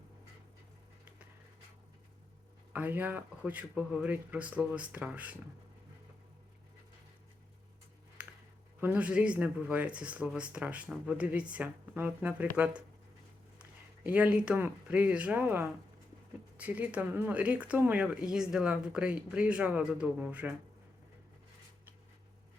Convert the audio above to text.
А я хочу поговорити про слово "страшно". Воно ж різне буває, це слово "страшно". Бо дивіться, ну от, наприклад, я літом приїжджала, чи літом, ну, рік тому я їздила в Україну, приїжджала додому вже.